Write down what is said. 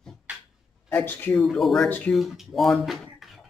X cubed over x cubed, 1.